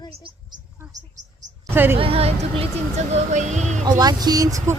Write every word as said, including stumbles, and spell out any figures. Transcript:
सरी. होय होय, चुकली चिंच गो बाई. अवा, चिंच खूप.